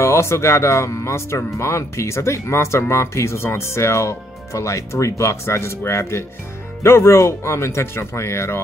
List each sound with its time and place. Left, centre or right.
0.0 s speech: left